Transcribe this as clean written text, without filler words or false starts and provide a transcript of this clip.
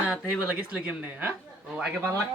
না, তেই বেলা গেছলে কেমনে? হ্যাঁ, ও আগে ভালো।